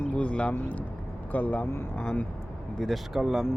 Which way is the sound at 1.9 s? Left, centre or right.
Centre.